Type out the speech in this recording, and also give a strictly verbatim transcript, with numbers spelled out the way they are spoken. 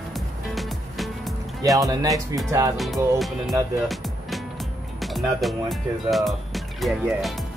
Yeah, on the next few times, I'm gonna go open another, another one, cause uh, yeah, yeah.